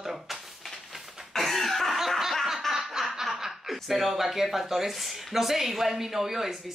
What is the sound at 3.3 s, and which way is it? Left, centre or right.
A man's voice, centre.